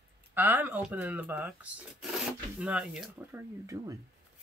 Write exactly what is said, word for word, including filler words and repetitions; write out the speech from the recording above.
I'm opening the box, not you. What are you doing?